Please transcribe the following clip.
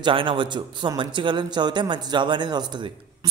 Join అవ్వచ్చు. So మంచి college చదివితే మంచి జాబ్ అనేది వస్తుంది.